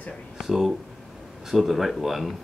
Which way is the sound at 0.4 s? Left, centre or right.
Centre.